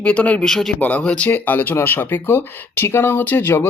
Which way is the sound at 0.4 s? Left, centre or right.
Centre.